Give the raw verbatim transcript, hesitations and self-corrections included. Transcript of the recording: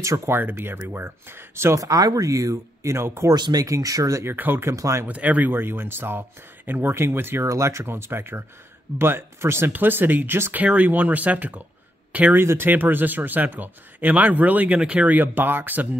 It's required to be everywhere. So if I were you, you know, of course, making sure that you're code compliant with everywhere you install and working with your electrical inspector. But for simplicity, just carry one receptacle. Carry the tamper-resistant receptacle. Am I really gonna carry a box of